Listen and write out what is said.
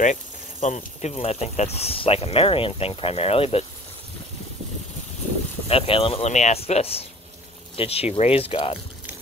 Right? Well, people might think that's like a Marian thing primarily, but okay, let me ask this. Did she raise God?